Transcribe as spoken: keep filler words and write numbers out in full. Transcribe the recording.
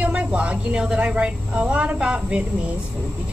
On my blog, you know that I write a lot about Vietnamese food.